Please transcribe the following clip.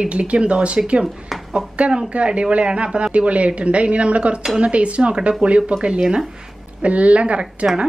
ഇഡ്ഡലിക്കും ദോശയ്ക്കും ഒക്കെ നമുക്ക് അടിപൊളിയാണ്. അപ്പം അടിപൊളിയായിട്ടുണ്ട്. ഇനി നമ്മൾ കുറച്ച് ഒന്ന് ടേസ്റ്റ് നോക്കട്ടെ, പുളി ഉപ്പൊക്കെ ഇല്ലേന്ന്. എല്ലാം കറക്റ്റാണ്.